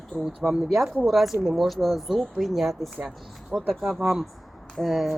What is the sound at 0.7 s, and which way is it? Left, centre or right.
Speech, centre.